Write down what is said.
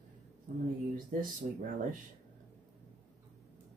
I'm going to use this sweet relish.